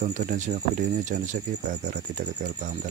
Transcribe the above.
Tonton dan simak videonya, jangan di skip agar tidak gagal paham.